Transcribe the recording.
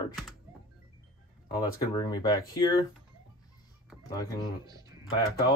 Now that's going to bring me back here. Now I can back out.